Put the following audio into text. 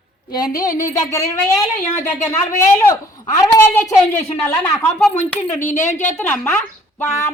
ఏంది నీ దగ్గర 20,000, ఈమె దగ్గర 40,000, 60,000 తెచ్చి ఏం చేసిండు? అలా నా కొంప ముంచిండు. నేనేం చేస్తున్నమ్మా?